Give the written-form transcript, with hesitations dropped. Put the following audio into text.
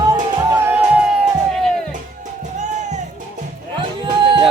Ya.